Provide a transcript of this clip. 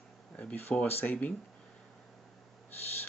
before saving.